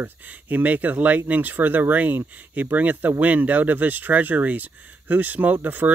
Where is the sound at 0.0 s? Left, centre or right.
Right.